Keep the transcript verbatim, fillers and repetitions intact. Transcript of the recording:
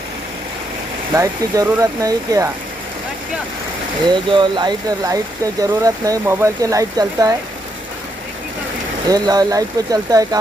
Light की ज़रूरत नहीं क्या? ये जो लाइट लाइट की ज़रूरत नहीं, मोबाइल के लाइट चलता है। ये ला- लाइट पे चलता है काम।